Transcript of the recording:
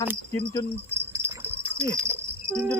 กินจน นี่ กินจน